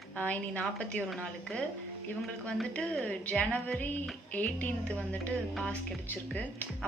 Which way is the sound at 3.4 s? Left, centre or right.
Left.